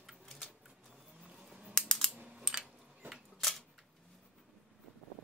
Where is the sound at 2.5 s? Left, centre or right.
Centre.